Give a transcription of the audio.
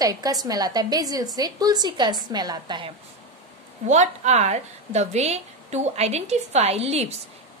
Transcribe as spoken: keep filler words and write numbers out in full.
Type का smell आता है, बेजिल से तुलसी का स्मेल आता है। What are the way to identify leaves?